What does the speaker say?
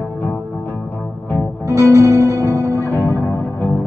(no speech)